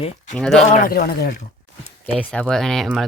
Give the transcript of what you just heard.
നിങ്ങൾ കേസ്. അപ്പോൾ അങ്ങനെ നമ്മൾ.